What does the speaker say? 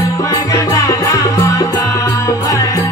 मग झाला माझा.